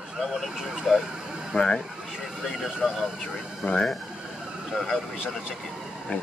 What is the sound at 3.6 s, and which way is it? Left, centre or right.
Speech, left.